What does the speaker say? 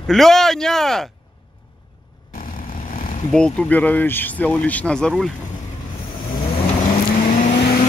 Леня! Болт Уберович сел лично за руль.